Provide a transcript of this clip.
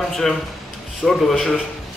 So delicious.